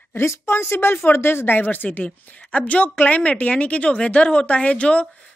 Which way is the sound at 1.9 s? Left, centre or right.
Left.